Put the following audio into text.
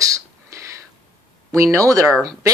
We know that our